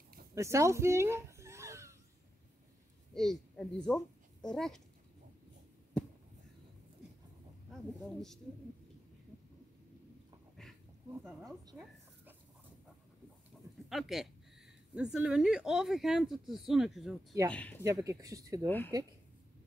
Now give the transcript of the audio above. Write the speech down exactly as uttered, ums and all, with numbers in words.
We zelf vegen? Hé, en die zon recht. Ah, moet ik dat ondersteunen? Komt dat wel straks? Oké. Dan zullen we nu overgaan tot de zonnegroet. Ja, die heb ik juist gedaan, kijk.